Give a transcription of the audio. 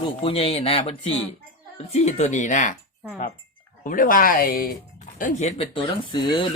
ลูกผู้ใหญ่นะเพิ่นชี้ตัวนี้นะ ค่ะ ครับ ผมเรียกว่าไอ้ต้องเขียนเป็นตัวหนังสือ